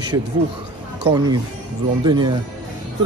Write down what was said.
Się dwóch koni w Londynie,